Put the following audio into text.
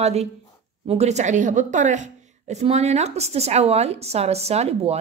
هذه مو قلت عليها بالطرح، 8 ناقص 9 y صارت سالب y.